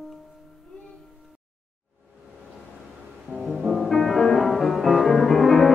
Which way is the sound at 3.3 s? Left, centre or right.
Right.